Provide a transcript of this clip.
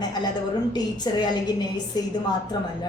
അല്ലാതെ വെറും ടീച്ചർ അല്ലെങ്കിൽ നേഴ്സ് ഇത് മാത്രമല്ല.